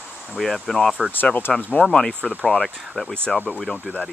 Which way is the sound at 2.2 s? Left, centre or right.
Right.